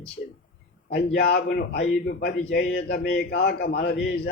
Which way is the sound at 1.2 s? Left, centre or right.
Left.